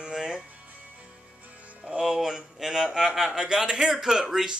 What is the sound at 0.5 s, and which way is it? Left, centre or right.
Music, right.